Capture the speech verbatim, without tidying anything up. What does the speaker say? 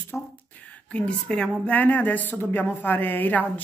Quindi speriamo bene. Adesso dobbiamo fare i raggi.